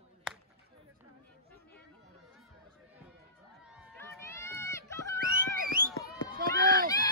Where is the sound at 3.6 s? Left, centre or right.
Centre.